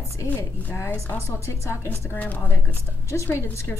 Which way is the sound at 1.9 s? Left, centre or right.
Left.